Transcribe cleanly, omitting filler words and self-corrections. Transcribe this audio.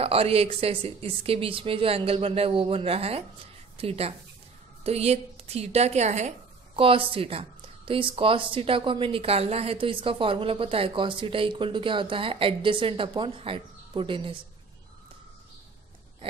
और ये x axis, इसके बीच में जो एंगल बन रहा है वो बन रहा है थीटा। तो ये थीटा क्या है, कॉस थीटा। तो इस कॉस थीटा को हमें निकालना है, तो इसका फॉर्मूला पता है, cos theta equal to क्या होता है, adjacent upon hypotenuse.